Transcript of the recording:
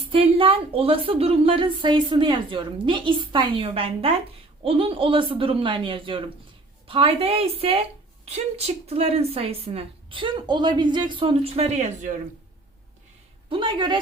İstenilen olası durumların sayısını yazıyorum. Ne isteniyor benden? Onun olası durumlarını yazıyorum. Paydaya ise tüm çıktıların sayısını, tüm olabilecek sonuçları yazıyorum. Buna göre